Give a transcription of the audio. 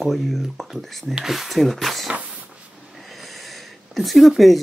こういうことですね。はい、次のページ。で、次のページ。